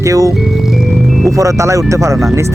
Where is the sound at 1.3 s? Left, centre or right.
Right.